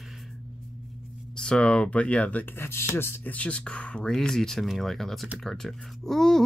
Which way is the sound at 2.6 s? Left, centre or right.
Left.